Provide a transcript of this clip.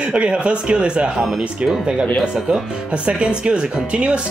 Okay, her first skill is a harmony skill, Vanguard Rearguard Circle. Her second skill is a continuous.